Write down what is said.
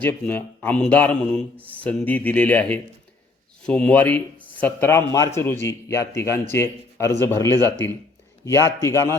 भाजपनं आमदार म्हणून संधी दिलेली आहे. सोमवारी 17 मार्च रोजी या तिघांचे अर्ज भरले जातील. या तिघांना.